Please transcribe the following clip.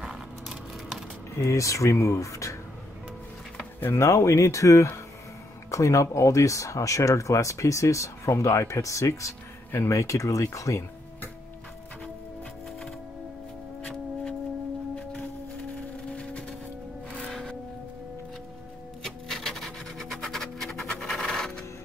Is removed. And now we need to clean up all these shattered glass pieces from the iPad 6 and make it really clean.